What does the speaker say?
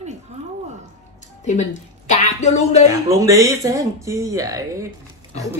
Cái này khó quá à. Thì mình cạp vô luôn đi. Cạp luôn đi, xé làm chi vậy?